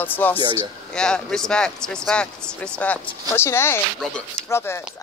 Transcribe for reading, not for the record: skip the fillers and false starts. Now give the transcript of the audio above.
It's lost. Yeah. Yeah, respect, respect, respect. What's your name? Robert. Robert.